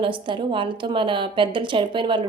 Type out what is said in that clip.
వస్తారు. వాళ్ళతో మన పెద్దలు చనిపోయిన వాళ్ళు.